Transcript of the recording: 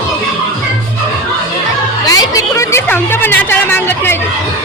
गाई तिकडून ती सांगतो पण नाचायला मागत नाही.